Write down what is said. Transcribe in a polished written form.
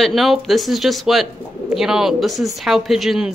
But nope, this is just what, you know, this is how pigeons